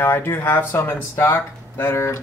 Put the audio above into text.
Now I do have some in stock that are